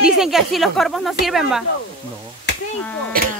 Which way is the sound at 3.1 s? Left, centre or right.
Right.